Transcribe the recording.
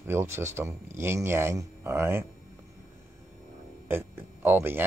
Field system, yin yang, all right? All the